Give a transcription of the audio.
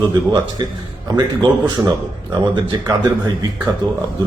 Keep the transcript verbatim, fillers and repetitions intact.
দেব আজকে। আমরা একটি গল্প শোনাবো। আমাদের যে কাদের ভাই বিখ্যাত আব্দুল।